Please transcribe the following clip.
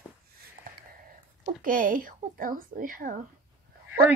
Okay, what else do we have? Her.